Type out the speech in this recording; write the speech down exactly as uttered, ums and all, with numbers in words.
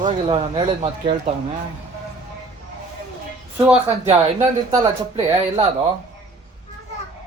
ಪರವಾಗಿಲ್ಲ, ನಾನು ಹೇಳಿದ ಮಾತು ಕೇಳ್ತಾವನೆ. ಶೂ ಹಾಕಂತ್ಯ? ಇನ್ನೊಂದು ಇತ್ತಲ್ಲ ಚಪ್ಪಲಿ, ಇಲ್ಲ ಅದು.